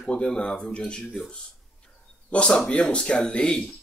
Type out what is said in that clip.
Condenável diante de Deus. Nós sabemos que a lei